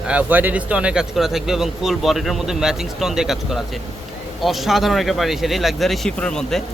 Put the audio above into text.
White স্টোনের কাজ করা থাকবে এবং ফুল বডিটার মধ্যে ম্যাচিং স্টোন দিয়ে কাজ করা আছে। অসাধারণ একটা পাড়ি শাড়ি লাক্সারি শিফনের মধ্যে।